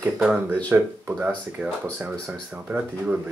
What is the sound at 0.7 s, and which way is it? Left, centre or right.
Speech, right.